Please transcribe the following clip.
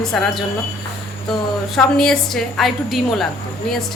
আনার জন্য। তো সব নিয়ে এসছে, আর একটু ডিমও লাগতো, নিয়ে এসছে।